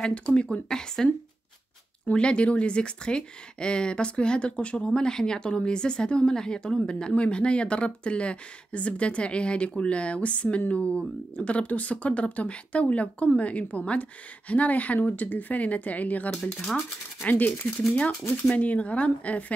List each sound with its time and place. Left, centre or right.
0.0 s speech: left
0.7 s speech: centre
2.1 s speech: left
16.3 s speech: centre
17.3 s speech: left